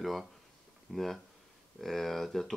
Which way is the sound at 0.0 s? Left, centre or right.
Centre.